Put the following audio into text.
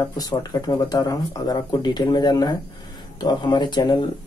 आपको शॉर्टकट में बता रहा हूँ। अगर आपको डिटेल में जानना है तो आप हमारे चैनल